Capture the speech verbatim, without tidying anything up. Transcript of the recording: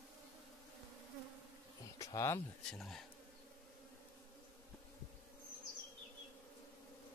Tham leh chin ange.